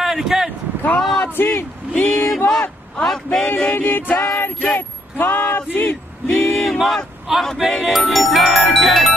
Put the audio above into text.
Terk et! Katil Limak Akbelen'i terk et. Katil Limak Akbelen'i terk et!